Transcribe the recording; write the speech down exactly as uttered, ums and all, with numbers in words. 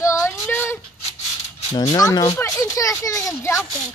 No, no. No, no, no. People are interested in jumping.